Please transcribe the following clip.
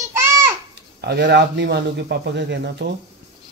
अगर आप नहीं मानोगे पापा का कहना तो?